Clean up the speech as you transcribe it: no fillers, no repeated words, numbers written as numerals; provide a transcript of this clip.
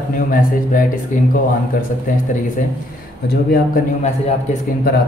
New message bright screen को on कर सकते हैं इस तरीके से। और जो भी आपका न्यू मैसेज आपके स्क्रीन पर आता